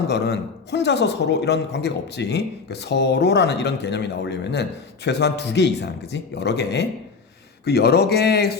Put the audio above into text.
거는 혼자서 서로 이런 관계가 없지. 그러니까 서로라는 이런 개념이 나오려면은 최소한 두 개 이상, 그지? 여러 개. 그 여러 개의.